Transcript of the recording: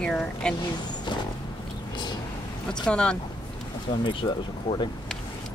Here, and he's... What's going on? I just want to make sure that was recording.